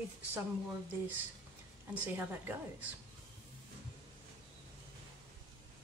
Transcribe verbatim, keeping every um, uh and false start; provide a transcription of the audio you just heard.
With some more of this and see how that goes.